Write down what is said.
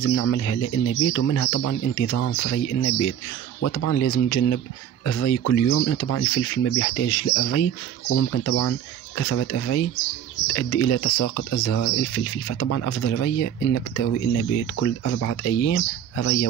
نعملها للنبات، ومنها طبعا انتظام في ري النبات. وطبعا لازم نتجنب الري كل يوم، لأنه طبعا الفلفل ما بيحتاج للري، وممكن طبعا كثرة الري تؤدي إلى تساقط أزهار الفلفل. فطبعا أفضل ري إنك تروي النبات كل 4 أيام رية.